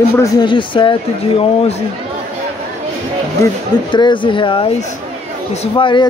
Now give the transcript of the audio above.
Tem brusinhas de 7, de 11, de 13 reais. Isso varia.